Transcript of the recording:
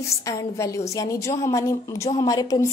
And values, यानी जो हमारे।